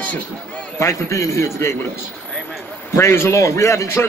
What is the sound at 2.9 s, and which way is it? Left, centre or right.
A man's voice, left.